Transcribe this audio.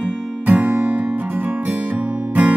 (no speech)